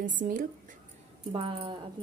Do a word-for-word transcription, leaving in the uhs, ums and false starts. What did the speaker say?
Milk বা।